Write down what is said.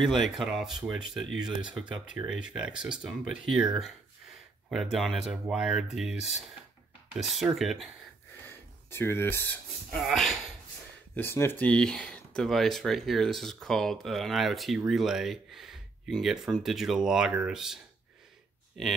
Relay cutoff switch that usually is hooked up to your HVAC system. But here, what I've done is I've wired this circuit to this this nifty device right here. This is called an IoT relay you can get from Digitaloggers.